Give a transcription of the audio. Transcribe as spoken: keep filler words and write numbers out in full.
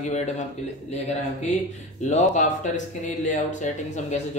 की वीडियो में आपके लिए लेकर आया हूँ कि lock after screen layout settings हम कैसे।